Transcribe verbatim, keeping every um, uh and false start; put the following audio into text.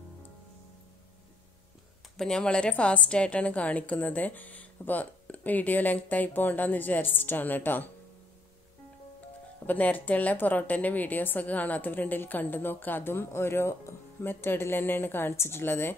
അപ്പോൾ ഞാൻ വളരെ ഫാസ്റ്റായിട്ടാണ് കാണിക്കുന്നത്. അപ്പോൾ വീഡിയോ ലെങ്തായി പോകണ്ടെന്ന് വിചാരിച്ചിട്ടാണ് കേട്ടോ. അപ്പോൾ നേരത്തെയുള്ള പൊറോട്ടേന്റെ വീഡിയോസൊക്കെ കാണാത്തവരുണ്ടെങ്കിൽ കണ്ടു നോക്കുക. അതും ഓരോ മെത്തേഡിൽ തന്നെയാണ് കാണിച്ചിട്ടുള്ളത്.